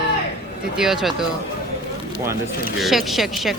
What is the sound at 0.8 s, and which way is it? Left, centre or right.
Speech, centre.